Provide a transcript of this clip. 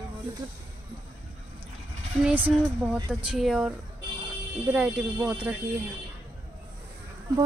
मतलब फिनिशिंग भी बहुत अच्छी है और वैरायटी भी बहुत रखी है।